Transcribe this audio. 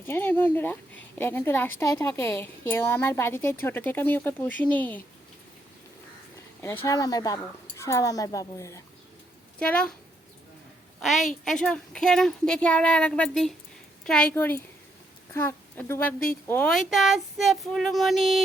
জানেন বন্ধুরা, এরা কিন্তু রাস্তায় থাকে, কেউ আমার বাড়িতে ছোট থেকে আমি ওকে পুষিনি। এরা সব আমার বাবু, সব আমার বাবু এরা। চলো এই এসো, খেয়ে নাও, দেখি আমরা আর একবার দিই, ট্রাই করি। খাক, দুবার দিই। ওই তো আসছে ফুলমণি।